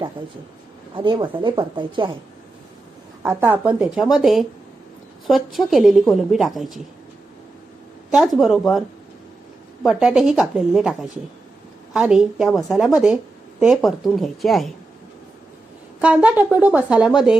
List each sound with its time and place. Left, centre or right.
0.9 s speech: centre
3.2 s a woman's voice: centre
8.1 s a woman's voice: centre
9.8 s a woman's voice: centre
11.9 s a woman's voice: centre
16.0 s a woman's voice: centre